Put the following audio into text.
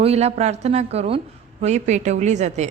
होळीला प्रार्थना करून होळी पेटवली जाते.